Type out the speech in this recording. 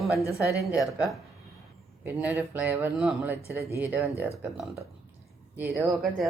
പഞ്ചസാരയും ചേർക്കാം. പിന്നെ ഒരു ഫ്ലേവറിന് നമ്മൾ ഇച്ചിരി ജീരകം ചേർക്കുന്നുണ്ട്. ജീരകമൊക്കെ.